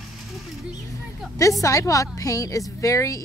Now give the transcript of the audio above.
This sidewalk paint is very